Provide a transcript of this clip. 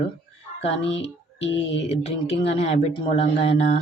కానీ ఈ డ్రింకింగ్ అనే హ్యాబిట్ మూలంగా ఆయన.